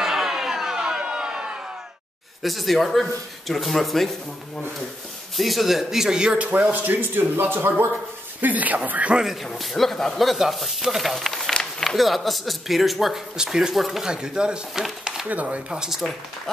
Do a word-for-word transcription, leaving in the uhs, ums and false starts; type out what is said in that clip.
This is the art room. Do you want to come with me? These are the these are year twelve students doing lots of hard work. Move the camera over here. Move the camera over here. Look at that. Look at that first. Look at that. Look at that. This, this is Peter's work. This is Peter's work. Look how good that is. Yeah. Look at that oil pastel study.